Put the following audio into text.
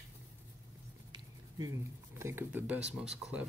You can think of the best, most clever.